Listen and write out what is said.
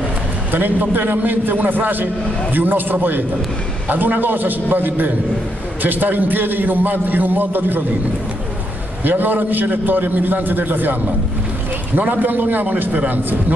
Tenendo bene a mente una frase di un nostro poeta: ad una cosa si badi bene, c'è stare in piedi in un mondo di rovine. E allora, amici elettori e militanti della Fiamma, non abbandoniamo le speranze.